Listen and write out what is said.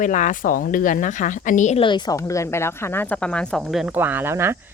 เวลา 2 เดือนนะคะ อันนี้เลย 2 เดือนไปแล้วค่ะ น่าจะประมาณ 2 เดือนกว่าแล้วนะ